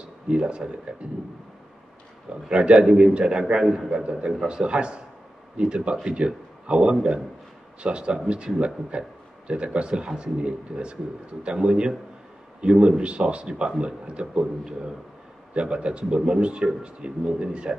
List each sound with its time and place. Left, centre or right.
0.3 s speech: right
2.4 s a man's voice: right